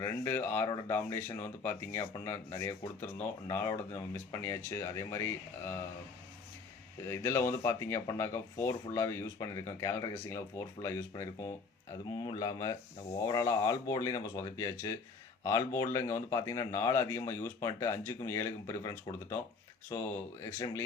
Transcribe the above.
2 6ஓட domination வந்து பார்த்தீங்க அப்படின்னா நிறைய கொடுத்துருந்தோம். 4ஓட நம்ம மிஸ் பண்ணியாச்சு. அதே மாதிரி இதில் வந்து பார்த்தீங்க அப்படின்னாக்கா 4 ஃபுல்லாகவே யூஸ் பண்ணியிருக்கோம். கேலண்டர் கெஸிங்கில் 4 ஃபுல்லாக யூஸ் பண்ணியிருக்கோம். அதுவும் இல்லாமல் நம்ம ஓவராலாக ஆல் போர்ட்லேயும் நம்ம சொதப்பியாச்சு. ஆல் போர்டில் இங்கே வந்து பார்த்தீங்கன்னா 4 அதிகமாக யூஸ் பண்ணிட்டு 5க்கும் 7க்கும் ப்ரிஃபரன்ஸ் கொடுத்துட்டோம். So extremely.